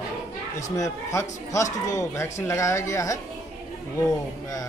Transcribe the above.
इसमें फर्स्ट जो वैक्सीन लगाया गया है वो।